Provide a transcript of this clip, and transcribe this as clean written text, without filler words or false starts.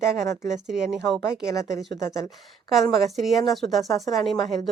त्या घरातल्या स्त्रियांनी हा उपाय केला तरीसुद्धा चालेल. कारण बघा, स्त्रियांना सुद्धा सासर आणि माहेर.